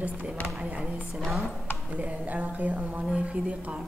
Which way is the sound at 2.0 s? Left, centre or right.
Right.